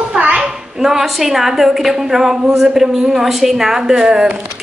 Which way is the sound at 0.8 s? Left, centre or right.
Centre.